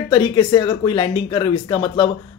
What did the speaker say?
तरीके से अगर कोई लैंडिंग कर रहे हो, इसका मतलब।